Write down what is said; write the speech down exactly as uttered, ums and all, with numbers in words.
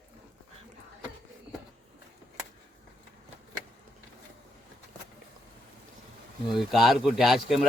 ఈ కారుకు dash camera.